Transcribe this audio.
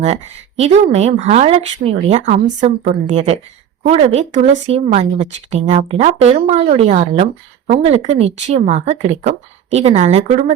இதுவுமே மகாலட்சுமியுடைய அம்சம் பொருந்தியது. கூடவே துளசியும் வாங்கி வச்சுக்கிட்டீங்க அப்படின்னா பெருமாளுடைய அருளும் உங்களுக்கு நிச்சயமாக கிடைக்கும். இதனால குடும்ப